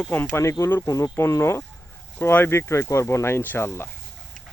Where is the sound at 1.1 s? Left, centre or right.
Left.